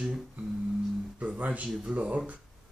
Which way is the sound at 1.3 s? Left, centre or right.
Right.